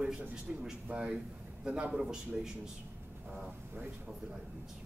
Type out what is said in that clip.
Waves are distinguished by the number of oscillations, right, of the light beats.